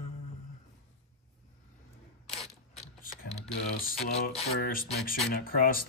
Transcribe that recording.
Just kind of go slow at first, make sure you're not cross